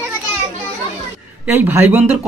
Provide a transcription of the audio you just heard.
এই ভাই বোনদের।